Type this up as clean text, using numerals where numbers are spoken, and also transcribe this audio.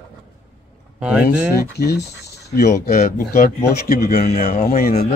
Haydi. 18 yok. Evet, bu kart boş gibi görünüyor ama yine de.